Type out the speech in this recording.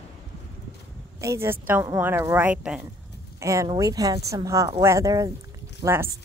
They just don't want to ripen. And we've had some hot weather last